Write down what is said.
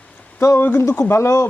তো ও কিন্তু খুব ভালো।